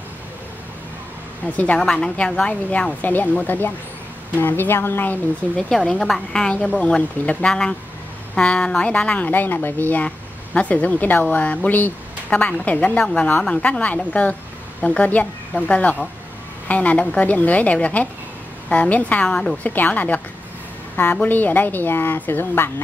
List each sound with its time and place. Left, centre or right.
1.4 s a woman's voice: centre
5.6 s a woman's voice: centre
19.6 s a woman's voice: left